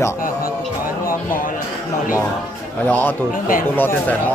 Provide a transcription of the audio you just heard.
Yog ob tug, tus tub hlob thiab ntxhais hlob.